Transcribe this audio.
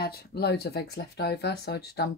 I had loads of eggs left over, so I just done